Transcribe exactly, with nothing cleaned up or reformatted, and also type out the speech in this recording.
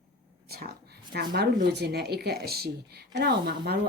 ခြောက်ဒါအမတို့လိုချင်တဲ့အိတ်ကက်အရှည်အဲ့ဒါကိုမှအမတို့။